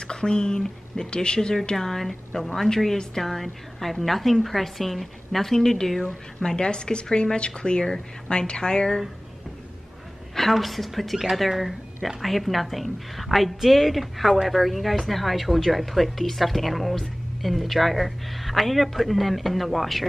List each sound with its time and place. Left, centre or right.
0.0 s speech: left
1.8 s a woman's voice: centre
10.3 s speech: centre